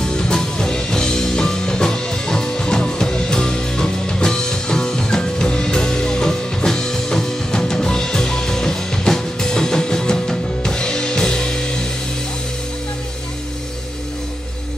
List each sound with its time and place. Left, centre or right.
0.0 s music: centre